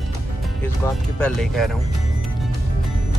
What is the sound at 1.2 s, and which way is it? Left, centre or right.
Speech, centre.